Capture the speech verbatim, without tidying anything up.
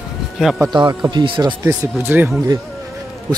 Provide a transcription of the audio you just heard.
क्या पता कभी इस रास्ते से गुजरे होंगे। उस।